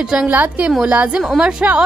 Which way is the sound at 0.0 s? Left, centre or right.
Centre.